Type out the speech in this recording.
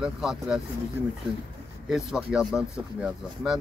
Xatirəsi bizim üçün heç vaxt yaddan çıxmayacaq. Mən